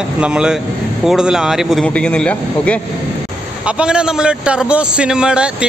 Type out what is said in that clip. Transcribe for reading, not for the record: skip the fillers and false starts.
നമ്മൾ കൂടുതൽ ആരെയും ബുദ്ധിമുട്ടിക്കുന്നില്ല. ഓക്കെ, അപ്പം അങ്ങനെ നമ്മൾ ടർബോ സിനിമയുടെ.